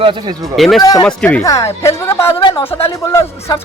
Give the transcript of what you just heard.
আছে ফেসবুকে। MS সমাজ টিভি। হ্যাঁ, ফেসবুকে পাওয়া যাবে, নওশাদ আলী বললেও সার্চ।